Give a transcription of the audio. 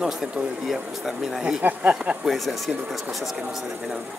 No estén todo el día pues también ahí, pues haciendo otras cosas que no se deben a lo mejor.